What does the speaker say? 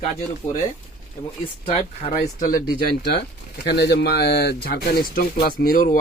কাজের উপরে এবং স্টাইপ খাড়া স্টাইলের ডিজাইনটা। এখানে যে ঝাড়খান্ড stone plus mirror.